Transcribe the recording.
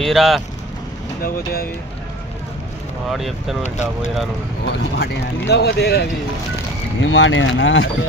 పోయిరా. కింద పోతే అవి. వాడు చెప్తాను వింటా, పోయిరా నువ్వు. కింద పోతే అవి. నీ మాటేనా?